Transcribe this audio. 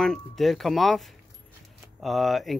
One did come off. In